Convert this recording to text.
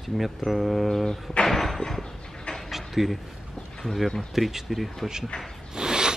Метра 4, наверное, 3-4 точно.